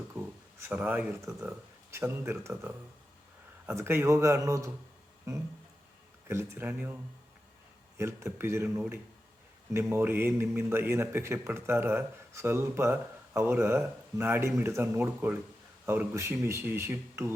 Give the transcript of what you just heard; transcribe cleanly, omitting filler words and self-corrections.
ಬದುಕು ಸರಾಗಿರ್ತದ, ಚಂದ ಇರ್ತದ. ಅದಕ್ಕೆ ಯೋಗ ಅನ್ನೋದು. ಕಲಿತೀರಾ ನೀವು? ಎಲ್ಲಿ ತಪ್ಪಿದಿರಿ ನೋಡಿ. ನಿಮ್ಮವರು ಏನು ನಿಮ್ಮಿಂದ ಏನು ಅಪೇಕ್ಷೆ ಪಡ್ತಾರ, ಸ್ವಲ್ಪ ಅವರ ನಾಡಿ ಮಿಡಿತ ನೋಡ್ಕೊಳ್ಳಿ. ಅವ್ರ ಗುಷಿ ಮಿಷಿ ಸಿಟ್ಟು.